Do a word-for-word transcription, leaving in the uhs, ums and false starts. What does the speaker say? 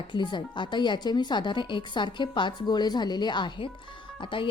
लाटली जाईल. आता याचे मी साधारण एकसारखे पाच गोळे झालेले आहेत. आता.